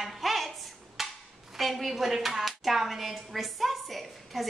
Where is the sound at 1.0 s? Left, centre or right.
Centre.